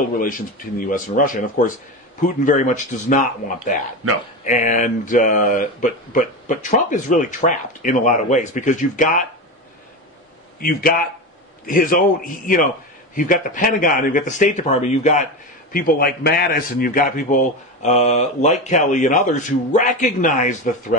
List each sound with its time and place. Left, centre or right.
0.2 s a man's voice: left
4.5 s a man's voice: left
10.6 s a man's voice: left